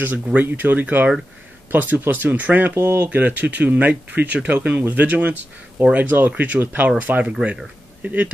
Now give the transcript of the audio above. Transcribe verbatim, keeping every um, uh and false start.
Just a great utility card. Plus two, plus two, and trample. Get a two two knight creature token with vigilance, or exile a creature with power of five or greater. It, it